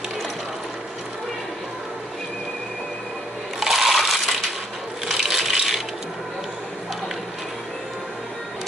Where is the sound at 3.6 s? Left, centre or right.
Centre.